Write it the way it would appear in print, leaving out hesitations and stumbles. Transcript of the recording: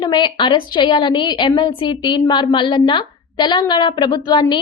arrest చేయాలని MLC Teenmar Mallanna Telangana ప్రభుత్వాన్ని